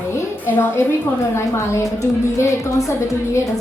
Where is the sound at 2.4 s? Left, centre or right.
Left.